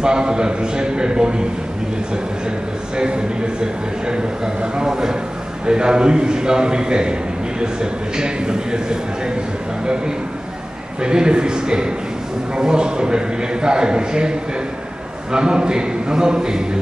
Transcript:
Fatto da Giuseppe Bonino 1707-1789 e da Luigi Vanvitelli 1700-1773, Fedele Fischetti fu proposto per diventare docente, ma non ottenne.